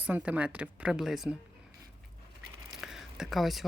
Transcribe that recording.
Сантиметрів приблизно. Така ось.